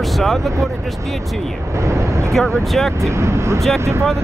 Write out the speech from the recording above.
Son. Look what it just did to you. You got rejected. Rejected by the